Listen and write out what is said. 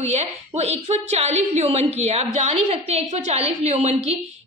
हुई है वो 140 ल्यूमन की है। आप जान ही सकते हैं 140 ल्यूमन की।